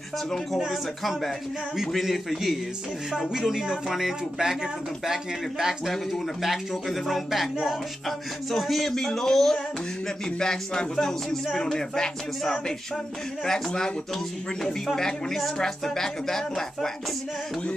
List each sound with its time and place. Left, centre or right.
0.7 s speech: centre
8.5 s speech: centre
13.4 s speech: centre